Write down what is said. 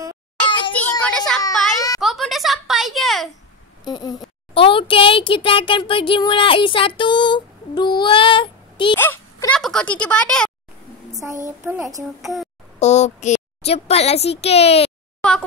Eh, kecil, kau dah sampai? Kau pun dah sampai ke? Okey, kita akan pergi mulai. 1, 2, 3. Eh, kenapa kau tiba-tiba ada? Saya pun nak juga. Okey, cepatlah sikit. Aku.